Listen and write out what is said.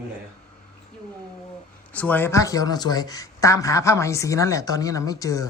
อยู่ไหนอะ อยู่ สวยผ้าเขียวน่ะสวย ตามหาผ้าไหมสีนั้นแหละตอนนี้นะไม่เจอ